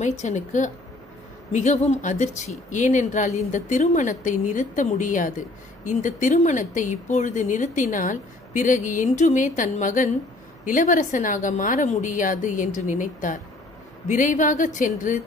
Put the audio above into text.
அமைச்சனுக்கு மிகவும் அதிர்ச்சி. ஏனென்றால் இந்த திருமணத்தை நிறுத்த முடியாது. இந்த திருமணத்தை இப்பொழுது நிறுத்தினால் பிறகு என்றுமே தன் மகன் இளவரசனாக மாற முடியாது என்று நினைத்தார். விரைவாகச் சென்று.